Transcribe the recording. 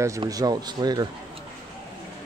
As the results later.